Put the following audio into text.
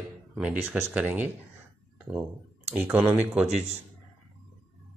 में डिस्कस करेंगे। तो इकोनॉमिक कॉजेज।